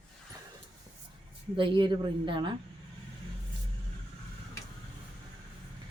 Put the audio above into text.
ഇത് ഈ ഒരു പ്രിന്റാണ്.